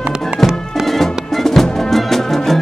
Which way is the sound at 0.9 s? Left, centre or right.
Centre.